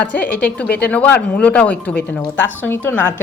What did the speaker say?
আছে, এটা একটু বেটে নেবো, আর মূলোটাও একটু বেটে নেবো, তার সঙ্গে একটু নারকেল।